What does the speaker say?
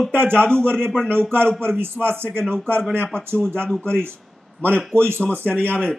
મોટા જાદુગરને પણ નવકાર ઉપર વિશ્વાસ છે કે નવકાર ગણ્યા પછી હું જાદુ કરીશ, મને કોઈ સમસ્યા નહીં આવે.